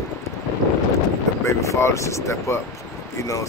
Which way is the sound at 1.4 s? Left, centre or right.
Left.